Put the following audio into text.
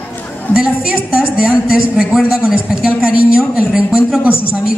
De las fiestas de antes recuerda con especial cariño el reencuentro con sus amigos.